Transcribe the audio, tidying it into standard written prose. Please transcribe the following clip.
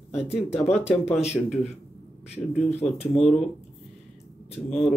I think about 10 pounds should do for tomorrow.